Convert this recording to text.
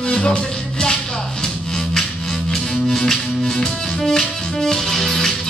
Доктор Лубянка.